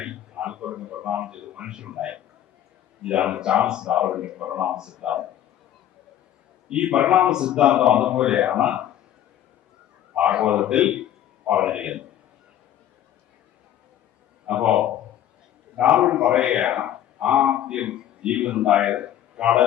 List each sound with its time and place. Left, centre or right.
0.0 s a sound: centre
3.0 s speech: right
6.7 s speech: right
10.2 s speech: right
14.4 s a man's voice: right